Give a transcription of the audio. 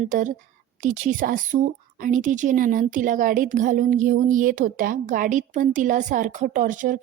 नंतर तिची सासू आणि तिची नणंद तिला गाडीत घालून घेऊन येत होत्या. गाडीत पण तिला सारखं टॉर्चर.